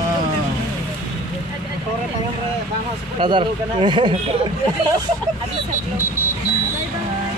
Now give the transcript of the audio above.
Hajar.